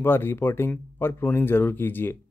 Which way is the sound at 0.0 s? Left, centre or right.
Left.